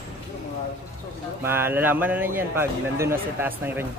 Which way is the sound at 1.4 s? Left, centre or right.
Centre.